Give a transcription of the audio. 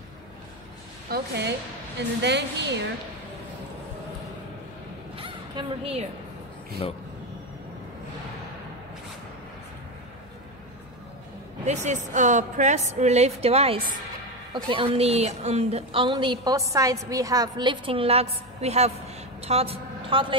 Okay, and then here, camera here. No. This is a press relief device. Okay, on the both sides we have lifting lugs. We have totally.